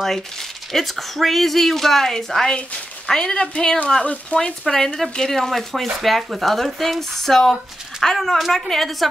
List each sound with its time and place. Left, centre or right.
0.7 s a woman's voice: centre
4.0 s speech: left
4.6 s a woman's voice: centre